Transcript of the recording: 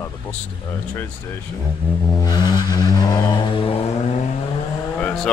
The bus train station. It's